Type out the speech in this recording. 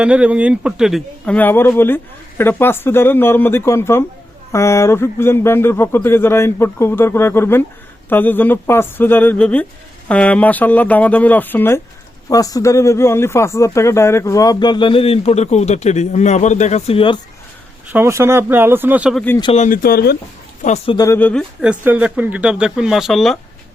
এবং input teddy. আমি আবারও বলি, এটা 5 ফেদারের নর্মাদি কনফার্ম। রফিক পিজন ব্র্যান্ডের পক্ষ থেকে যারা ইনপুট কবুতর ক্রয় করবেন তাদের জন্য 5 ফেদারের বেবি, মাশাল্লাহ দামাদামির অপশন নাই। 5 ফেদারের বেবি অনলি 5000 টাকা, ডাইরেক্ট র ব্লাড লাইনের ইম্পোর্টের কবুতর টেডি। আমি আবার দেখাচ্ছি ভিউয়ার্স, সমস্যা না, আপনি আলোচনার সাপেক্ষে ইনশাল্লাহ নিতে পারবেন। 5 ফেদারের বেবি, স্টাইল দেখবেন, গেটআপ দেখবেন, মাশাল্লাহ।